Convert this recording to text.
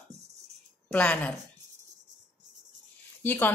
Planar. ఈ.